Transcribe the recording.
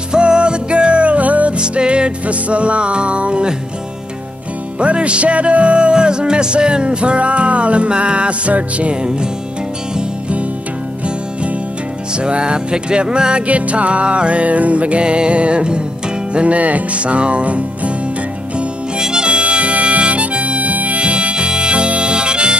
For the girl who'd stared for so long, but her shadow was missing for all of my searching. So I picked up my guitar and began the next song.